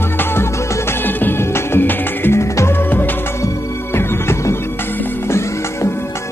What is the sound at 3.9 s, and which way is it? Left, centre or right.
Music, left.